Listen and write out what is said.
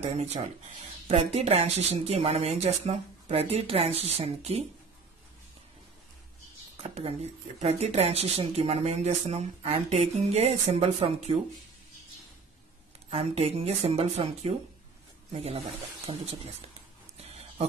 మీకు చాలు. ప్రతి ట్రాన్సిషన్కి మనం ఏం చేస్తున్నాం? ప్రతి ట్రాన్సిషన్కి కరెక్ట్గా, ప్రతి ట్రాన్సిషన్కి మనం ఏం చేస్తున్నాం? I'm taking a symbol from Q. I'm taking a symbol from Q. మీకు ఎలా పెడతా, కనిపించట్లేదు.